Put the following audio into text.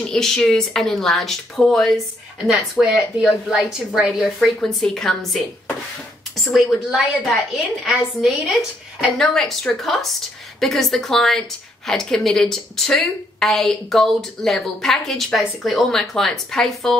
Issues and enlarged pores, and that's where the ablative radiofrequency comes in. So we would layer that in as needed at no extra cost because the client had committed to a gold level package. Basically all my clients pay for.